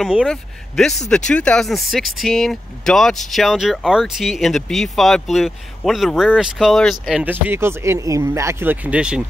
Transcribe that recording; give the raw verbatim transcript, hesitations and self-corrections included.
Automotive. This is the two thousand sixteen Dodge Challenger R T in the B five Blue, one of the rarest colors, and this vehicle's in immaculate condition.